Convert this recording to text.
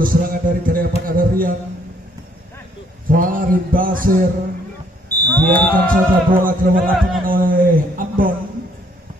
Serangan dari Kariapan ada Rian Farid Basir, biarkan saja bola keluar lapangan oleh Ambon.